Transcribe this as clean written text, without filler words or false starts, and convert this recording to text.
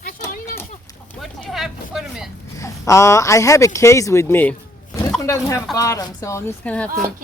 What do you have to put them in? I have a case with me. This one doesn't have a bottom, so I'm just gonna have to.